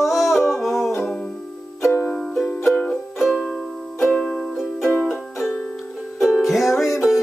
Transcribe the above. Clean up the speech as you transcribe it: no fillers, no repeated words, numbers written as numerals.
Carry me.